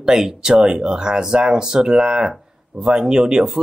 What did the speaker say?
Tày Trời ở Hà Giang, Sơn La và nhiều địa phương.